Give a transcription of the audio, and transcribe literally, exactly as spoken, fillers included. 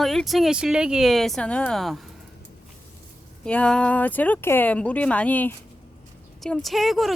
일 층의 실내기에서는 야, 저렇게 물이 많이 지금 최고로.